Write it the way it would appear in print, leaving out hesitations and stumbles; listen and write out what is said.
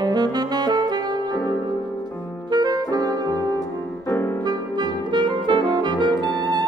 (no speech)